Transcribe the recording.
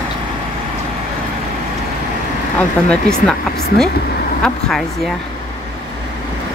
А там написано Апсны, Абхазия.